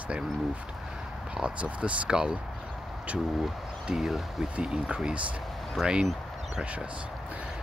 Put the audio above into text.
They removed parts of the skull to deal with the increased brain pressures.